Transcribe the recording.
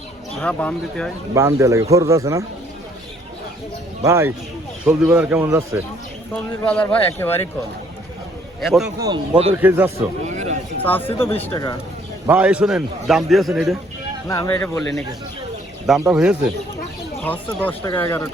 হ্যাঁ, বান দিতে হয়। বান দেওয়া লাগে, খরচ আছে না? ভাই, সবজি বাজার কেমন যাচ্ছে? সবজির বাজার ভাই একেবারে কম, এত কম। কত কেজি যাচ্ছ? চাচ্ছি তো 20 টাকা। ভাই শোনেন, দাম দিয়েছেন এটা? না, আমরা এটা বলিনি কিছু। দামটা হয়েছে? হচ্ছে 10 টাকা 11।